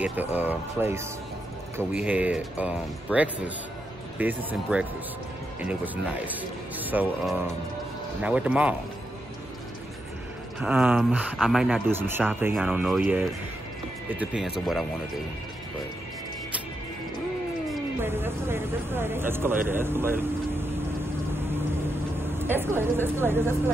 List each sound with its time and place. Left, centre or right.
0.0 s speech: centre
10.6 s speech: centre
17.6 s speech: centre
21.3 s vehicle: centre
22.2 s speech: centre